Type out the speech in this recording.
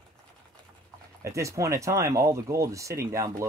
At this point in time, all the gold is sitting down below.